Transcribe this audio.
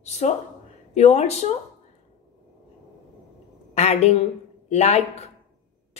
So you also adding like.